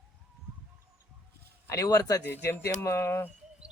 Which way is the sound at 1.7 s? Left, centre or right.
Left.